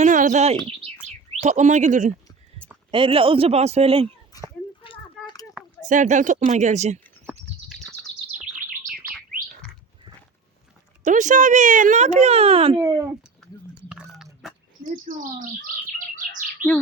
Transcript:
Ben arada toplama gelirim. Elle olunca bana söyleyin. Serdar toplama geleceksin. Durmuş abi ne yapıyorsun? Ne yapıyorsun?